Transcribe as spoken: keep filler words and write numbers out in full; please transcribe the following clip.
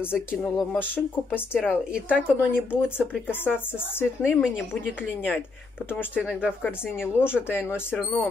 Закинула в машинку, постирала. И так оно не будет соприкасаться с цветным и не будет линять. Потому что иногда в корзине ложат, и оно все равно.